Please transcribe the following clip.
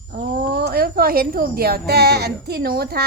โอ้เอ้ยพ่อเห็นธูปเดียว แต่อันที่หนูท